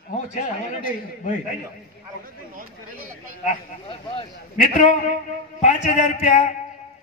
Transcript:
હું છે ઓલરેડી ભાઈ. મિત્રો, 5000 રૂપિયા.